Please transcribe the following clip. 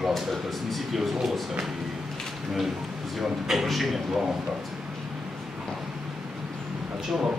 Пожалуйста, это снесите ее с голоса, и мы сделаем такое обращение к главам фракции. О чем вопрос?